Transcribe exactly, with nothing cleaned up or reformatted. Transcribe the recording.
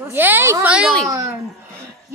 Yay, finally!